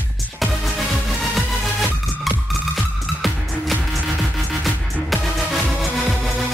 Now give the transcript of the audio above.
(no speech)